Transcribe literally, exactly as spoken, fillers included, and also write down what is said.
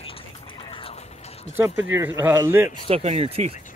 What's up with your uh, lip stuck on your teeth?